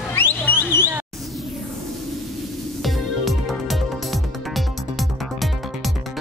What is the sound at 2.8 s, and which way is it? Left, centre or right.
Music, centre.